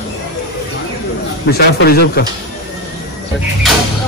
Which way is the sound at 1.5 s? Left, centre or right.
Left.